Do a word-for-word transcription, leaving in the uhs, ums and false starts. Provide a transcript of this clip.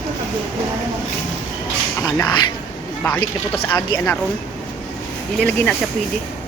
Ana, balik na po ta sa agi ana ron. Dili lagi na siya pwede.